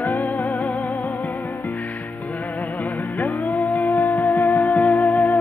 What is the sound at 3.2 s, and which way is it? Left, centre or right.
Music, left.